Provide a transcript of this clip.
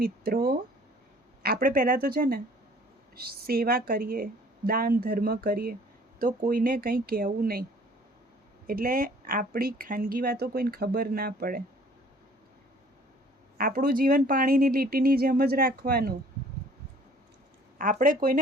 મિત્રો, આપણે પહેલાં તો છે ને સેવા કરીએ, દાન ધર્મ કરીએ તો કોઈને કંઈ કહેવું નહીં, એટલે આપણી ખાનગી વાતો કોઈને ખબર ના પડે. આપણું જીવન પાણીની લીટીની જેમ જ રાખવાનું. આપણે કોઈને.